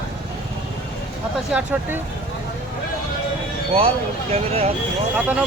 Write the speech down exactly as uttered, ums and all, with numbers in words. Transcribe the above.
সাতাশি আটষট্টি। বল ক্যামেরা। সাতানব্বই।